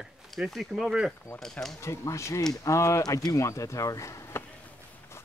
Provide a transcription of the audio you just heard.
JC, come over here. You want that tower? Take my shade. I do want that tower.